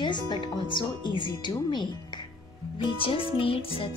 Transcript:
But also easy to make. We just need such